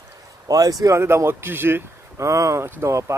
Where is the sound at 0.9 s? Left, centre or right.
Right.